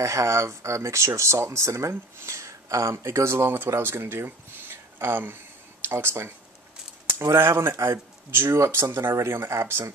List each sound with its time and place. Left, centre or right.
0.0 s speech: right